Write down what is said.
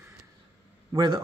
Where the